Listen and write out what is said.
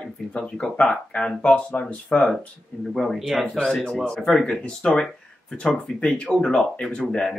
Things once we got back, and Barcelona's third in the world in terms of cities. A very good historic photography beach, all the lot. It was all there, and